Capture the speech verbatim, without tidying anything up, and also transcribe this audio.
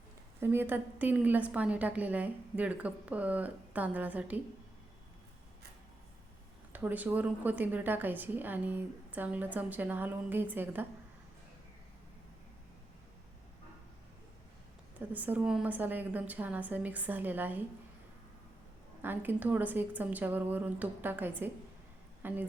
तर मी आता तीन ग्लास पाणी टाकलेलं आहे दीड कप तांदळासाठी. थोडीशी वरून कोथिंबीर टाकायची आणि चांगलं चमच्यानं हलवून घ्यायचं एकदा. तर सर्व मसाला एकदम छान असा मिक्स झालेला आहे. आणखीन थोडंसं एक चमच्यावर वरून तूप टाकायचे आणि.